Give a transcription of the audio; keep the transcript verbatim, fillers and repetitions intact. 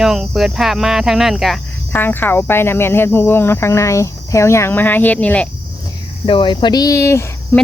น้องเปิดภาพมาทางนั้นกะทางเขาไปนะแม่นเฮ็ดผู้วงเนาะทางในแถวอย่างมหาเฮ็ดนี่แหละ โดยพอดีแม่